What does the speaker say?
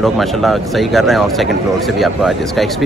लोग माशाल्लाह सही कर रहे हैं। और सेकंड फ्लोर से भी आपको आज इसका एक्सपीरियंस।